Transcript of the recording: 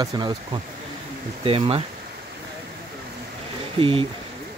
Relacionados con el tema. Y